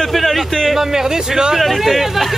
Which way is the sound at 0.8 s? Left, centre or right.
Centre.